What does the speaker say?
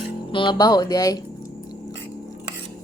Mga baho di ay.